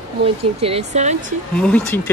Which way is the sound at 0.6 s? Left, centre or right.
Centre.